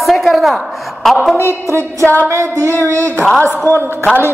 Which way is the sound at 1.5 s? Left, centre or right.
Right.